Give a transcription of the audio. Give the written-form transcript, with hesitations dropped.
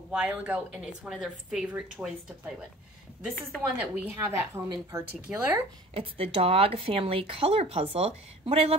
While ago, and it's one of their favorite toys to play with. This is the one that we have at home in particular. It's the Dog Family Color Puzzle. And what I love